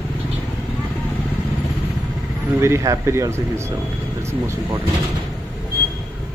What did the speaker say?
And very happily also he served. That's the most important.